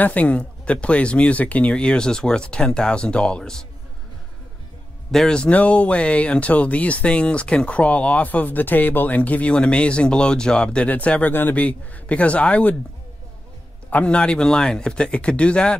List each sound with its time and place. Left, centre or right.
0.0 s speech: centre
5.1 s speech: centre
13.8 s speech: centre